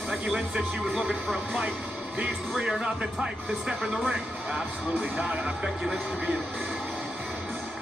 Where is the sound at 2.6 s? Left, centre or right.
Right.